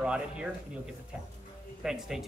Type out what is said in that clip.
Carotid here, and you'll get the tap. Thanks, stay tuned.